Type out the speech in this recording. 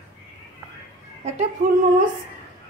একটা ফুল মোমোস।